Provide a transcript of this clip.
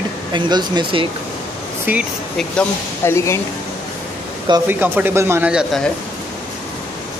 Angles में से एक। सीट्स एकदम एलिगेंट, काफ़ी कंफर्टेबल माना जाता है।